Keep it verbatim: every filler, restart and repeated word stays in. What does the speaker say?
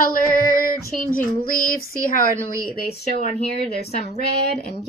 Color changing leaves. See how and we they show on here, there's some red and